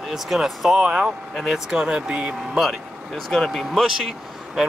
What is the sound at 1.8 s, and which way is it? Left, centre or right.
Speech, centre.